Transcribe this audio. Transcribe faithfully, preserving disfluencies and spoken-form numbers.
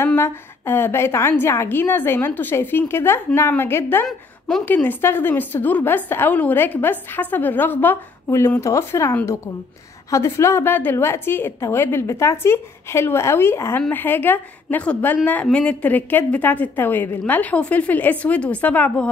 لما بقت عندي عجينة زي ما أنتم شايفين كده ناعمة جدا. ممكن نستخدم الصدور بس أو الوراك بس حسب الرغبة واللي متوفر عندكم. هضيف لها بقى دلوقتي التوابل بتاعتي، حلوة قوي. اهم حاجة ناخد بالنا من التركات بتاعت التوابل، ملح وفلفل أسود وسبع بهارات.